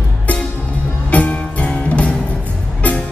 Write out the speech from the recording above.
(no speech)